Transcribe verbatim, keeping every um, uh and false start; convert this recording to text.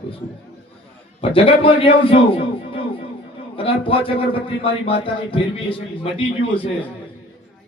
પણ જગતમાં જેવું છું, કદાચ પાંચ અગરબત્તી મારી માતાની ફેરવી હશે, મટી ગયું હશે.